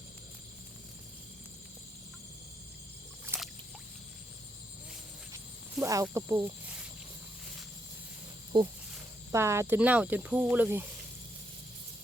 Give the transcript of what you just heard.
บ่เอากระปู โอ้ ปลาจนเน่าจนพูแล้วพี่